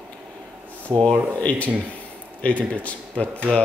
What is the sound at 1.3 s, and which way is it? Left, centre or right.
Speech, left.